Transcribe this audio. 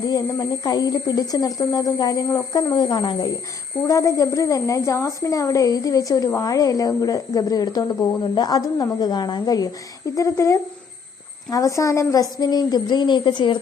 എന്ന് പറഞ്ഞ് കയ്യിൽ പിടിച്ചു നിർത്തുന്നതും കാര്യങ്ങളൊക്കെ നമുക്ക് കാണാൻ കഴിയും. കൂടാതെ ഗബ്രി തന്നെ ജാസ്മിനെ അവിടെ എഴുതി വെച്ച ഒരു വാഴയിലയും കൂടെ ഗബ്രി എടുത്തുകൊണ്ട് പോകുന്നുണ്ട്. അതും നമുക്ക് കാണാൻ കഴിയും. ഇത്തരത്തിൽ അവസാനം റസ്മിനെയും ഗബ്രീനെയൊക്കെ ചേർത്ത്.